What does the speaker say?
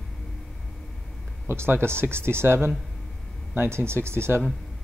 Looks like a 67, 1967.